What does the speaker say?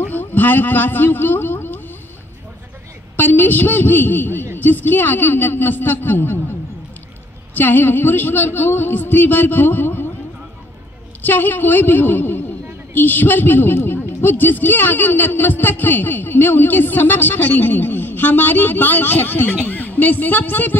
भारतवासियों को, परमेश्वर भी जिसके आगे नतमस्तक हूँ, चाहे वो पुरुष वर्ग हो, स्त्री वर्ग हो, चाहे कोई भी हो, ईश्वर भी हो, वो जिसके आगे नतमस्तक है, मैं उनके समक्ष खड़ी हूँ। हमारी बाल शक्ति, मैं सबसे।